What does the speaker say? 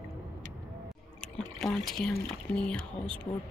अब पहुंच गए हम अपनी हाउस बोट।